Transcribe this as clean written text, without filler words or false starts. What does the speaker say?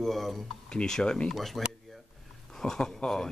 Can you show it me? Wash my head, yeah. Oh,